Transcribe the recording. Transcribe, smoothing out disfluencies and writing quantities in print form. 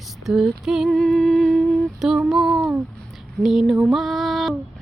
స్తుతింతుము నిను మా.